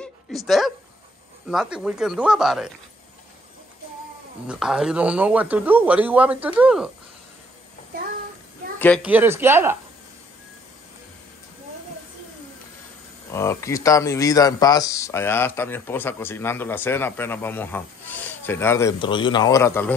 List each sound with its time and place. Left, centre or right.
0.0 s a sound: centre
1.5 s a man's voice: centre
4.5 s a man's voice: centre
8.7 s a man's voice: centre
13.3 s speech: centre